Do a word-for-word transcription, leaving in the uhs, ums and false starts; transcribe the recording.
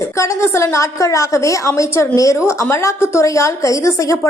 கடந்த சில நாட்களாகவே அமைச்சர் நேரு அமலாக்கத்துறையால் கைது செய்யப்பட.